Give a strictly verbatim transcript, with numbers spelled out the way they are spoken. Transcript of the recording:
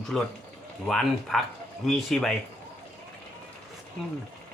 ชูรสหวานผักมีสี่ใบ อืม